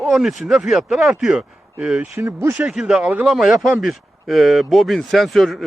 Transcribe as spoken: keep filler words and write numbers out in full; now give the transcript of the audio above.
Onun için de fiyatlar artıyor. E, şimdi bu şekilde algılama yapan bir e, bobin sensör.